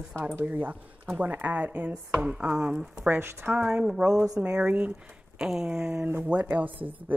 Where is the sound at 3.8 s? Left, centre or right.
Centre.